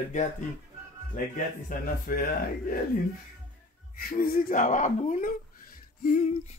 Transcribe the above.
Gate, lè gate sa nan fè a, Gelin. Mizik sa pa bon non.